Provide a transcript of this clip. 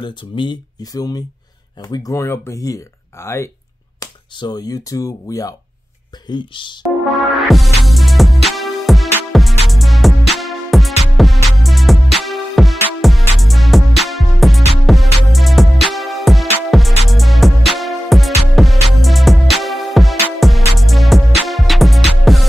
To me, you feel me? And we growing up in here, all right? So YouTube, we out. Peace.